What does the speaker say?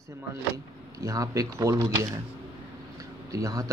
जैसे मान लें यहाँ पे एक होल हो गया है, तो यहाँ तक।